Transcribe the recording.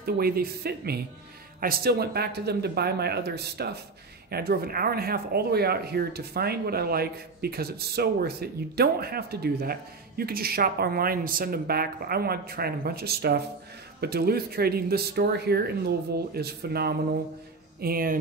The way they fit me. I still went back to them to buy my other stuff. And I drove an hour and a half all the way out here to find what I like because it's so worth it. You don't have to do that. You could just shop online and send them back, but I want to try on a bunch of stuff. But Duluth Trading, this store here in Louisville, is phenomenal. And